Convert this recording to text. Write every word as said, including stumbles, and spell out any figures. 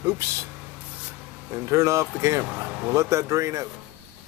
Oops. And turn off the camera. We'll let that drain out.